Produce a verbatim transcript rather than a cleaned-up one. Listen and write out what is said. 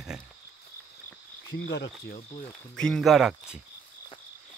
귄가락지요? 뭐야? 귄가락지.